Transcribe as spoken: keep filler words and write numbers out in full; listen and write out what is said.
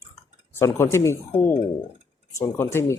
ส่วนคนที่มีคู่ ส่วนคนที่มี